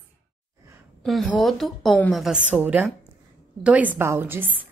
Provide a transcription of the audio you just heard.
Um rodo ou uma vassoura, 2 baldes,